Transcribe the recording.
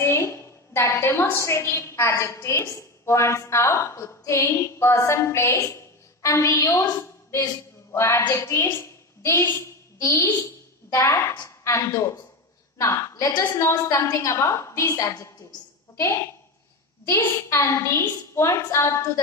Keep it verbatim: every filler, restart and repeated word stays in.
That demonstrative adjectives points out to thing, person, place, and we use these adjectives this, these, that and those. Now let us know something about these adjectives. Okay, this and these points out to the